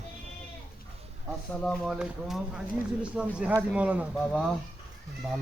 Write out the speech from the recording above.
আসসালামু আলাইকুম। আজিজুল ইসলাম জিহাদি মৌলানা। বাবা। ভালো।